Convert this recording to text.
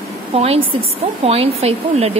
0.6க்கும் 0.5க்கும் உள்ள.